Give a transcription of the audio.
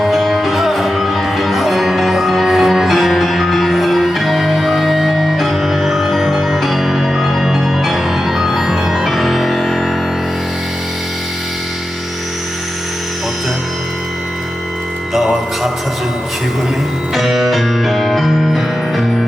어때? 나와 같아진 기분이?